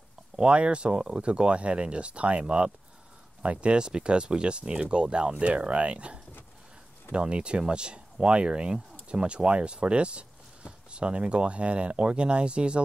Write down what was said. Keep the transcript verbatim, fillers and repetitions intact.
Wire, so we could go ahead and just tie them up like this because we just need to go down there, right? We don't need too much wiring, too much wires for this. So let me go ahead and organize these a